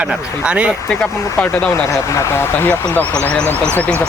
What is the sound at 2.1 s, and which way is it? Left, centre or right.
Speech, left.